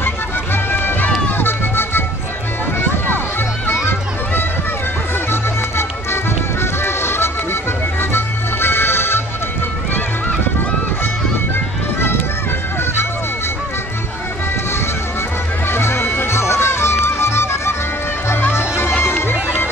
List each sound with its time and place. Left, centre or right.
0.0 s music: left
2.8 s a sound: left
3.8 s music: left
6.6 s music: left
8.0 s accordion: left
15.7 s music: left